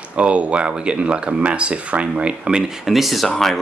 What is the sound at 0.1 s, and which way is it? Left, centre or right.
Speech, right.